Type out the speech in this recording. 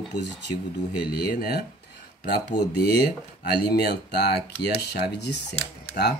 Positivo do relé, né? Para poder alimentar aqui a chave de seta, tá?